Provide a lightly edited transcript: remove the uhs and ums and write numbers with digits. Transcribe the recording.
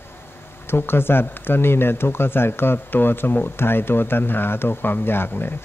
ทุกขสัจก็นี่เนี่ยทุกขสัจก็ตัวสมุทัยตัวตัณหาตัวความอยากเนี่ย